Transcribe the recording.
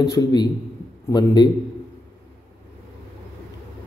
Will be Monday.